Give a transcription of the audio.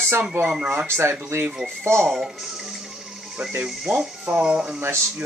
Some bomb rocks that I believe will fall, but they won't fall unless you